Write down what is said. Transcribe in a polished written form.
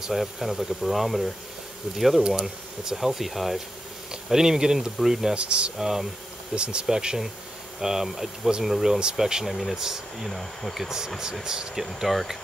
So I have kind of like a barometer. With the other one, it's a healthy hive. I didn't even get into the brood nests this inspection. It wasn't a real inspection. I mean, it's, you know, look, it's getting dark.